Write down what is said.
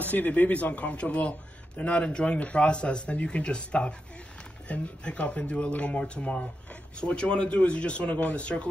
See the baby's uncomfortable, they're not enjoying the process, then you can just stop and pick up and do a little more tomorrow. So what you want to do is you just want to go in the circle.